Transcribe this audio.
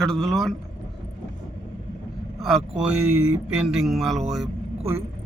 ખેડૂત બલવાન, આ કોઈ પેન્ટિંગ માલ હોય, કોઈ.